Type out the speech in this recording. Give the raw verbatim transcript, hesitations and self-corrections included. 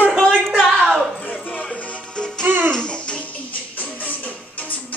We're like, no! Mm.